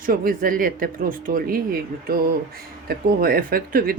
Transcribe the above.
Якщо ви залєте просто олією, то такого ефекту від